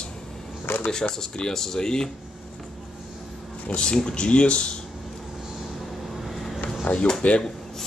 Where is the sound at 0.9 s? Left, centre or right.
Centre.